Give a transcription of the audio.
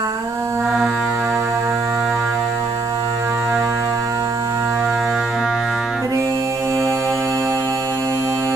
रे.